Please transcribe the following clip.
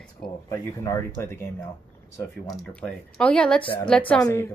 It's cool, but you can already play the game now. So if you wanted to play, Oh yeah, let's.